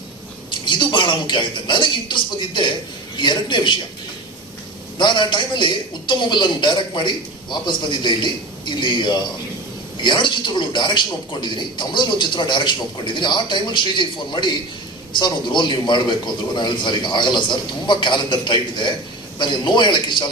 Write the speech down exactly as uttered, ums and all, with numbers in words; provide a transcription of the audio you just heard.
ಇದು ಬಹಳ ಮುಖ್ಯ ಆಗುತ್ತೆ. ನನಗೆ ಇಂಟ್ರೆಸ್ಟ್ ಬಂದಿದ್ದೆ ಎರಡನೇ ವಿಷಯ. ನಾನು ಆ ಟೈಮಲ್ಲಿ ಉತ್ತಮ ವಿಲನ್ ಡೈರೆಕ್ಟ್ ಮಾಡಿ ವಾಪಸ್ ಬಂದಿದ್ದೆ. ಇಲ್ಲಿ ಇಲ್ಲಿ ಆ, ಎರಡು ಚಿತ್ರಗಳು ಡೈರೆಕ್ಷನ್ ಒಪ್ಕೊಂಡಿದ್ದೀನಿ. ತಮಿಳಲ್ಲಿ ಒಂದು ಚಿತ್ರ ಡೈರೆಕ್ಷನ್ ಒಪ್ಕೊಂಡಿದ್ದೀನಿ. ಆ ಟೈಮಲ್ಲಿ ಶ್ರೀಜಯ್ ಫೋನ್ ಮಾಡಿ, ಸರ್, ಒಂದು ರೋಲ್ ನೀವು ಮಾಡಬೇಕು ಅಂದ್ರು. ನಾನು ಹೇಳಿದೆ, ಸರ್, ಈಗ ಆಗಲ್ಲ ಸರ್, ತುಂಬ ಕ್ಯಾಲೆಂಡರ್ ಟೈಟ್ ಇದೆ, ನನಗೆ ನೋ ಹೇಳಕ್ಕೆ ಇಷ್ಟ.